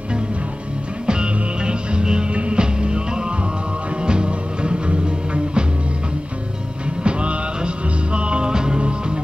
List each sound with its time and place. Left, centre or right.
1.0 s music: right
7.0 s music: right